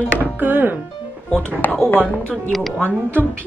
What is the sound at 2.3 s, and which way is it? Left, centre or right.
Speech, centre.